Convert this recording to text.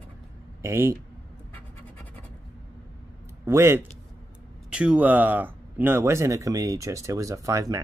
8. With two, no, it wasn't a community chest. It was a 5-man.